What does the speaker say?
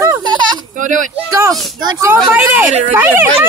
Go do it. Go. Go bite it. Bite it.